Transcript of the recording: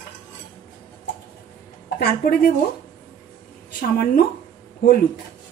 তারপরে দেব সামান্য হলুদ।